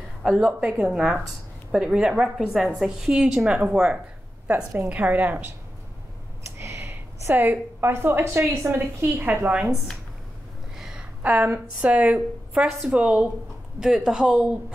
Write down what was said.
a lot bigger than that, but it represents a huge amount of work that's being carried out. So I thought I'd show you some of the key headlines. So first of all, the whole